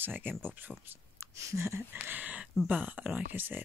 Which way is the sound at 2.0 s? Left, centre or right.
Right.